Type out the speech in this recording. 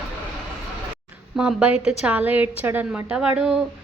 మా అబ్బాయి అయితే చాలా ఏడ్చాడు అనమాట. వాడు.